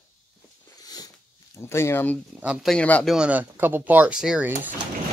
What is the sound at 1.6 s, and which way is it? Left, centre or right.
Speech, left.